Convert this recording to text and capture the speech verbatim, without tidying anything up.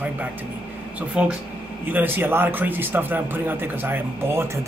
Right back to me. So folks, you're gonna see a lot of crazy stuff that I'm putting out there because I am bored to